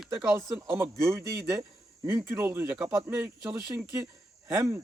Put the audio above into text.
Kalsın ama gövdeyi de mümkün olduğunca kapatmaya çalışın ki hem